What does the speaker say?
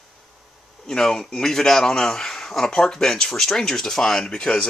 you know, leave it out on a park bench for strangers to find, because